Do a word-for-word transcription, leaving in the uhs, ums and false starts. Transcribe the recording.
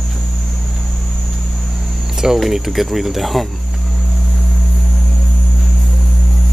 So we need to get rid of the hum.